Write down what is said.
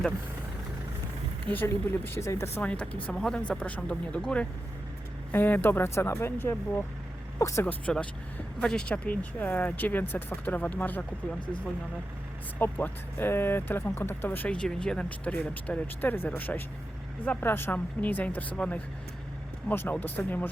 Jeżeli bylibyście zainteresowani takim samochodem, zapraszam do mnie do góry. Dobra cena będzie, bo chcę go sprzedać. 25 900 faktura VAT marża, kupujący zwolniony z opłat. Telefon kontaktowy 691 414 406. Zapraszam. Mniej zainteresowanych można udostępnić.